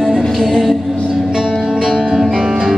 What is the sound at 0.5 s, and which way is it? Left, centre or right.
Music, centre.